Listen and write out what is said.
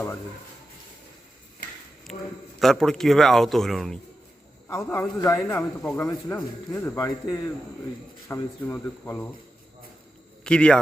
বাজে। তারপরে কিভাবে আহত হলেন উনি? আমি তো জানি না, আমি তো প্রোগ্রামে ছিলাম, ঠিক আছে। বাড়িতে ওই স্বামী স্ত্রীর মধ্যে কলহ। কী দিয়ে?